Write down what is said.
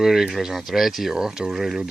Рік, щось на третій, о, то вже люди.